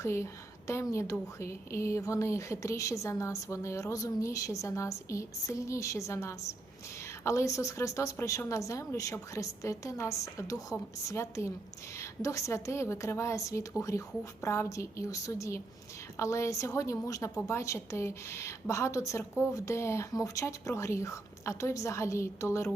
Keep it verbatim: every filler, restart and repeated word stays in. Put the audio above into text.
Темні духи, і вони хитріші за нас, вони розумніші за нас і сильніші за нас. Але Ісус Христос прийшов на землю, щоб хрестити нас Духом Святим. Дух Святий викриває світ у гріху, в правді і у суді. Але сьогодні можна побачити багато церков, де мовчать про гріх, а то й взагалі толерують.